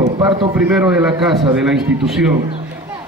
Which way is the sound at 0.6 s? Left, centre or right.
Centre.